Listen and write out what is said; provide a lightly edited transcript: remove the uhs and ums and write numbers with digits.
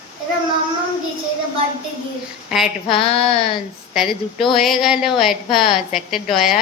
এটা মাম্মাম দিয়েছে, এটা birthday gift. Advance, তাহলে দুটো হয়ে গেল অ্যাডভান্স, একটা ডয়ার।